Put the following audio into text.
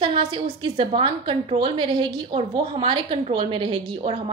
तरह से उसकी ज़बान कंट्रोल में रहेगी और वो हमारे कंट्रोल में रहेगी और।